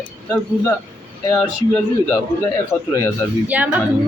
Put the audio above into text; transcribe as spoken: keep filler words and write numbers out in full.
Tabi burada e-arşiv yazıyor da burada e-fatura yazar büyük ihtimalle. Yani bakın.